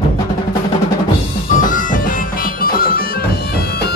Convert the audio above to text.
(no speech)